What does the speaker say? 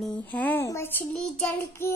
है। मछली जल की।